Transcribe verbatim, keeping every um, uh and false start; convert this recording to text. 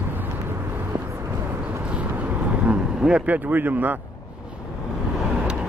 Мы опять выйдем на